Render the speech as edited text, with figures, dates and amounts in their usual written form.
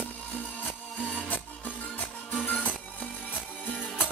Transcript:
(no speech)